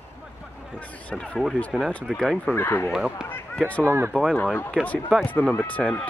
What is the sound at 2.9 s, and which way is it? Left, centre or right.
Speech, centre.